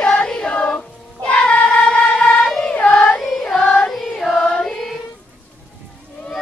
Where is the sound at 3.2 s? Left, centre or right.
Centre.